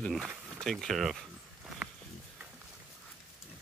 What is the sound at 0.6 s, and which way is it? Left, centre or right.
Speech, centre.